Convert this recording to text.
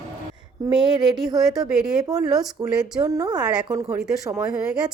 মেয়ে রেডি হয়ে তো বেরিয়ে পড়লো স্কুলের জন্য, আর এখন ঘড়িতে সময় হয়ে গেছে।